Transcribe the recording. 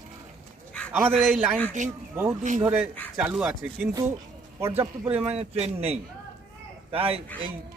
আমাদের এই লাইনটি বহুদিন ধরে চালু আছে, কিন্তু পর্যাপ্ত পরিমাণে ট্রেন নেই। তাই এই।